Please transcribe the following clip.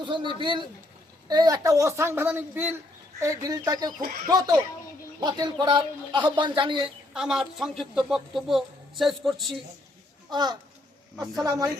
বিল, এই একটা অসাংবিধানিক বিল, এই বিলটাকে খুব দ্রুত বাতিল করার আহ্বান জানিয়ে আমার সংক্ষিপ্ত বক্তব্য শেষ করছি। আসসালামু আলাইকুম।